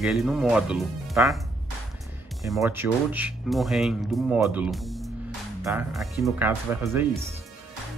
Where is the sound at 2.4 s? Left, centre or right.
Centre.